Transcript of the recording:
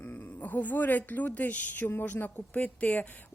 Говорять люди, що можна купити.